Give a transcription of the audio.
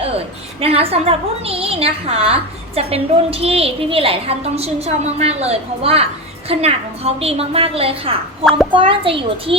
เอ่ยนะคะสำหรับรุ่นนี้นะคะ จะเป็นรุ่นที่พี่ๆหลายท่านต้องชื่นชอบมากๆเลย เพราะว่าขนาดของเขาดีมากๆเลยค่ะ ความกว้างจะอยู่ที่